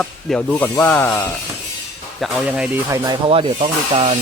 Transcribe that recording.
เดี๋ยวดูก่อนว่า จะเอายังไงดีภายใน เพราะว่าเดี๋ยวต้องมีการ